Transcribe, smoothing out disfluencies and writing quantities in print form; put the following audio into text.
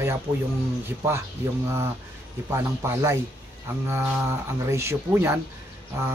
Kaya po yung hipa ng palay. Ang ratio po niyan,